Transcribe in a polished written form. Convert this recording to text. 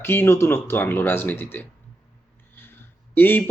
কি নতুনত্ব আনলো রাজনীতিতে? এই।